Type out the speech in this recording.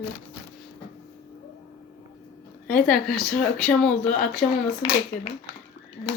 Evet arkadaşlar, akşam oldu. Akşam olmasını bekledim.